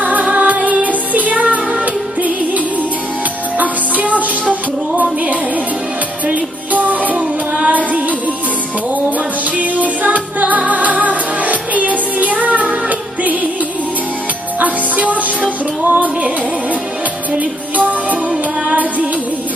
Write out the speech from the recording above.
Есть я и ты, а все, что кроме, легко уладить с помощью зонта. Есть я и ты, а все, что кроме, легко уладить.